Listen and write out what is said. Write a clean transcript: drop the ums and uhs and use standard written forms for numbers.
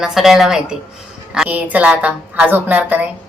सगळ्यांना माहिती की चला आता हा झोपणार तर नाही.